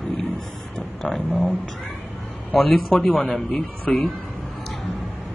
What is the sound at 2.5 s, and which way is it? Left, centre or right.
Speech, centre.